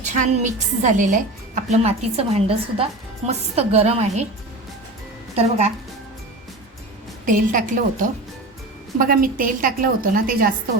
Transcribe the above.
छान मिक्स झालेलं आहे. आपलं मातीचं भांडंसुद्धा मस्त गरम आहे. तर बघा, तेल टाकलं होतं. बघा, मी तेल टाकलं होतं ना, ते जास्त.